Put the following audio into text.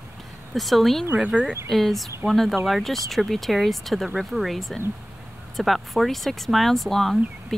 The Saline River is one of the largest tributaries to the River Raisin. It's about 46 miles long,